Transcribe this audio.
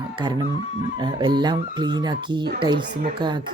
കാരണം എല്ലാം ക്ലീനാക്കി ടൈൽസുമൊക്കെ ആക്കി.